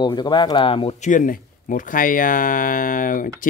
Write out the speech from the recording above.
Gồm cho các bác là một chuyên này, một khay.